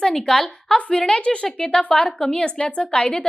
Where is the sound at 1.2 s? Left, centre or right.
Left.